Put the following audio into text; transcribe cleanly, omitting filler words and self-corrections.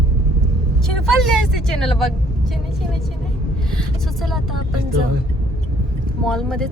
चिन पडले असते चिनला बघ, चिने चिने चिने. सो चला, आता आपण जाऊ मॉलमध्ये.